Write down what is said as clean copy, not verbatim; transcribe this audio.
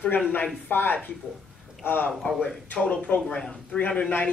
395 people are with total program. 390.